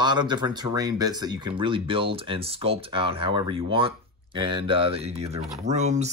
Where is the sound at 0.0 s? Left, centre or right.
Centre.